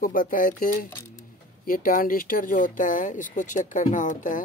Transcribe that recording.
को बताए थे ये ट्रांजिस्टर जो होता है इसको चेक करना होता है।